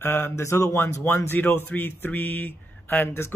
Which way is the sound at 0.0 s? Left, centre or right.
Left.